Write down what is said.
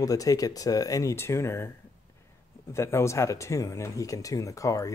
Able to take it to any tuner that knows how to tune, and he can tune the car. You